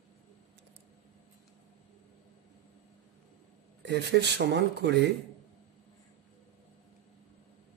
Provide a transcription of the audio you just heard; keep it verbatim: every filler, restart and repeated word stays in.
F এর সমান করে।